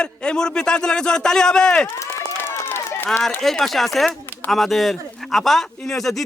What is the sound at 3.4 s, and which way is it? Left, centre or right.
Speech, centre.